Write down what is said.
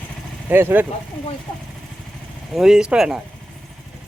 ఏ చూడట్టు, నువ్వు తీసుకోలేనా?